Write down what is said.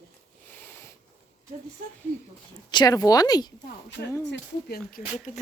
50 квіток вже. Червоний? Так, вже це пуп'янки, вже.